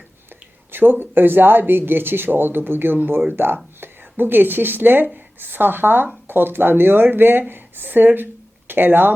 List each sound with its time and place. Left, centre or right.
0.7 s a woman's voice: right